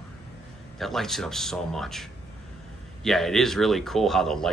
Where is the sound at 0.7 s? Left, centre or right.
Centre.